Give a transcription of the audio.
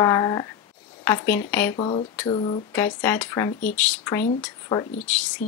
I've been able to get that from each sprint for each scene.